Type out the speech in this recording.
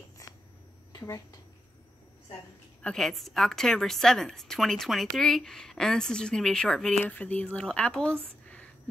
Correct? 7. Okay, it's October 7th, 2023, and this is just going to be a short video for these little apples.